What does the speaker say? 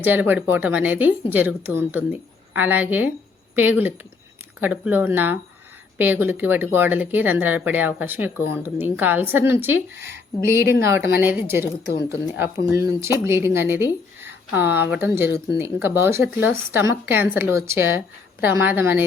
పడిపోవటం అనేది జరుగుతూ ఉంటుంది. అలాగే పేగులకి, కడుపులో ఉన్న పేగులకి వాటి గోడలకి రంధ్రాలు పడే అవకాశం ఎక్కువ ఉంటుంది. ఇంకా అల్సర్ నుంచి బ్లీడింగ్ అవటం అనేది జరుగుతూ ఉంటుంది. ఆ పుండ్ల నుంచి బ్లీడింగ్ అనేది అవ్వటం జరుగుతుంది. ఇంకా భవిష్యత్తులో స్టమక్ క్యాన్సర్లు వచ్చే ప్రమాదం అనేది.